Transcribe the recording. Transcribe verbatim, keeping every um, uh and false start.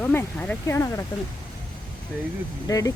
ദൈവമേ, ആരൊക്കെയാണോ കിടക്കുന്നത്? ഡെഡി.